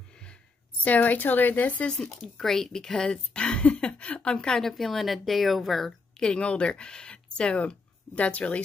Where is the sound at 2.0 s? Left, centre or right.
Centre.